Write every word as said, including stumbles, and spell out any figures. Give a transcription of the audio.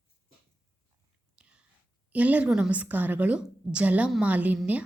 ಎಲ್ಲರಿಗೂ ನಮಸ್ಕಾರಗಳು. ಜಲ ಮಾಲಿನ್ಯ.